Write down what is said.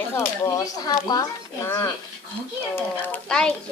그래서 뭐 사과나 딸기.